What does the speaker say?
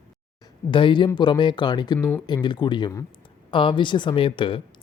ധൈര്യം പുറമേ കാണിക്കുന്നു എങ്കിൽ കൂടിയും ആവശ്യ സമയത്ത്.